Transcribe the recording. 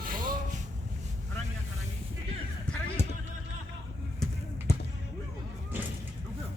가랑이야, 가랑이. 가랑이.